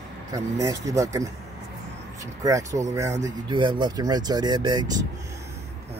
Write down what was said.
Kind of nasty looking. Some cracks all around it. You do have left and right side airbags.